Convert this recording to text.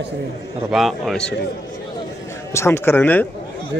24. شحال مذكر هنايا؟